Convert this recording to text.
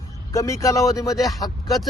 कमी कालावधीमध्ये हक्काचं.